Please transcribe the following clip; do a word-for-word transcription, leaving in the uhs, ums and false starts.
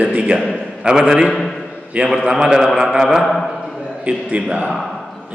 Tiga. Apa tadi? Yang pertama dalam rangka apa? Ittiba.